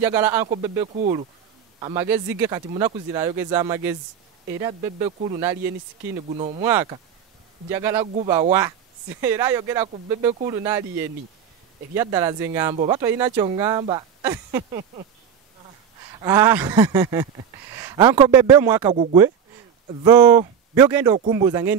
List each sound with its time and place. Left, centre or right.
0.0 s speech: centre
6.6 s speech: centre
16.2 s speech: centre